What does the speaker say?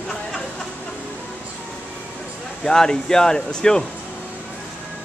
Got it, you got it. Let's go.